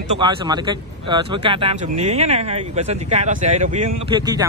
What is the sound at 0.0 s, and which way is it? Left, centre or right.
Speech, centre.